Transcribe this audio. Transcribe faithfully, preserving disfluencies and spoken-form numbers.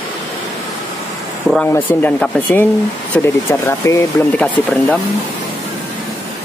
Ruang mesin dan kap mesin sudah dicat rapi, belum dikasih perendam.